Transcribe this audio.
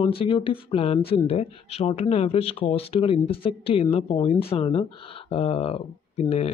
Consecutive പ്ലാൻസിന്റെ short run average കോസ്റ്റുകൾ intersect ചെയ്യുന്ന points ആണ് പിന്നെ.